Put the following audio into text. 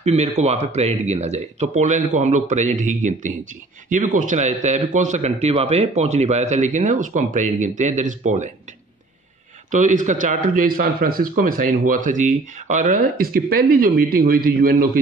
भी मेरे को वहाँ पे प्रेजेंट गिना जाए। तो पोलैंड को हम लोग प्रेजेंट ही गिनते हैं जी। ये भी क्वेश्चन आ जाता है अभी कौन सा कंट्री वहाँ पे पहुँच नहीं पाया था लेकिन उसको हम प्रेजेंट गिनते हैं, that is Poland. तो इसका चार्टर जो है सैन फ्रांसिस्को में साइन हुआ था जी। और इसकी पहली जो मीटिंग हुई थी यूएनओ की।